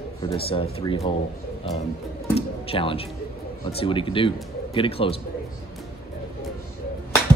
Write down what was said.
For this three-hole challenge. Let's see what he can do. Get it close.